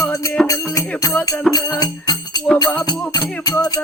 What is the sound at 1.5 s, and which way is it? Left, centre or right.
Music, left.